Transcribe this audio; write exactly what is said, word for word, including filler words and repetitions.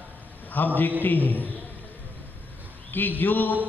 हम देखते हैं कि जो।